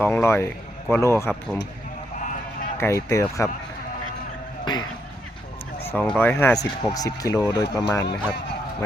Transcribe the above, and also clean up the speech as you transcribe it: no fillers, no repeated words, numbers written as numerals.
200 กว่าโลครับผม ไกลเติบครับ 250-60 กิโลโดยประมาณนะครับ